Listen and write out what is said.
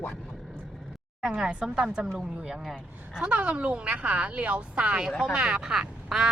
วน ยังไงส้มตำจำลุงอยู่ยังไง ส้มตำจำลุงนะคะเลี้ยวซ้ายเข้ามาผ่านป้